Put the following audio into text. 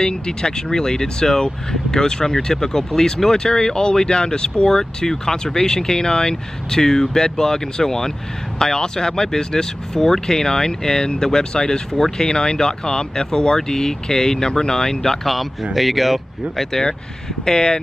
Detection related, so goes from your typical police, military, all the way down to sport, to conservation canine, to bed bug, and so on. I also have my business, Ford K9, and the website is fordk9.com, FORDK number 9.com. Yeah, there you go, right there. And